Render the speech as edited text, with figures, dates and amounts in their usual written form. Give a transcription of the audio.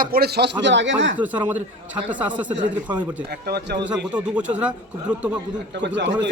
পরে সস পূজার আগে না? স্যার, আমাদের ছাদটা স্যার আস্তে আস্তে ধীরে ধীরে ক্ষয় হয়ে পড়ছে। কিন্তু স্যার, গত 2 বছর ধরে খুব দ্রুতভাবে।